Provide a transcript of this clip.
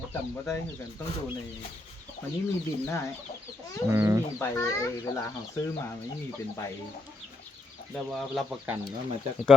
จำบ่ได้คือกันต้องดูใน มันนี่มีบิลได้ มันมีใบไอ้เวลาเขาซื้อมามันนี่มีเป็นใบ แบบว่ารับประกันว่ามาจาก ก็